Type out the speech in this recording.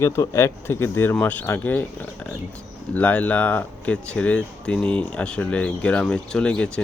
বিগত 1 থেকে 1.5 মাস আগে লায়লাকে ছেড়ে তিনি আসলে গ্রামে চলে গেছেন।